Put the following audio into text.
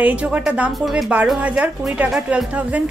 এই চোকারটার দাম পড়বে 12,020 টাকা, 12,000।